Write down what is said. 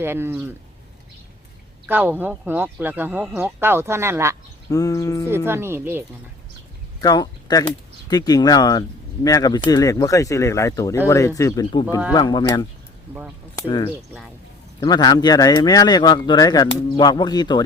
อน966แล้วก็669เท่านั้นล่ะ อืม ซื้อเท่านี้เลขน่ะนะ เก้าแต่ที่จริงแล้วแม่ก็ไปซื้อเลขบ่เคยซื้อเลขหลายตัวที่บ่ได้ซื้อเป็นพุ่มเป็นพวงบ่แม่น บ่ซื้อเลขหลาย จะมาถามเทียใดแม่เลขออกตัวใดก็บอกบ่กี่ตัว